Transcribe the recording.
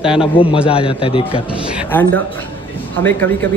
है ना, वो मज़ा आ जाता है देखकर। एंड हमें कभी कभी।